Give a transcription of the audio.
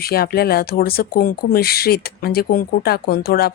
आपल्याला थोडंसं कुंकू मिश्रित म्हणजे कुंकू टाकून थोडं.